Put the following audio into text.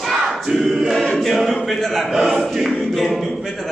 You can do better than this. You can do better.